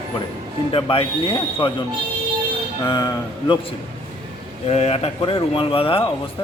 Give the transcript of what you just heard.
করে তিনটা বাইক নিয়ে ছজন লোক ছিল, অ্যাটাক করে রুমাল বাঁধা অবস্থা।